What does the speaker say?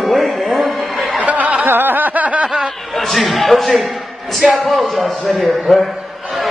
Way, man. That was you. That was you. This guy apologizes right here, right?